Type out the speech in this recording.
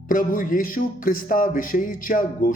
प्रभू येशू ख्रिस्ताविषयीच्या.